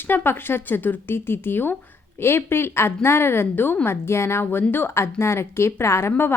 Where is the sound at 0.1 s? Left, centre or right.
Left.